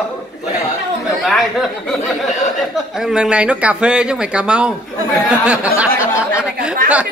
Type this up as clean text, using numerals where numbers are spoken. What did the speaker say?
Lần này nó cà phê chứ không phải Cà Mau.